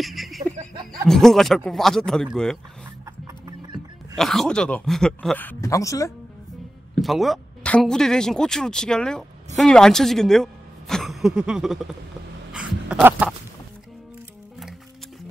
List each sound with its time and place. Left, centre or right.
0.0 s a sound: centre
1.0 s speech: centre
3.4 s music: centre
4.2 s speech: centre
7.0 s speech: centre
12.5 s a sound: centre